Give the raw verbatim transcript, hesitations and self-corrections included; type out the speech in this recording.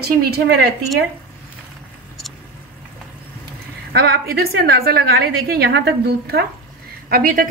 अच्छी मीठे में रहती है। अब आप इधर से अंदाज़ा लगा लें, देखें यहाँ तक दूध था, अभी तक।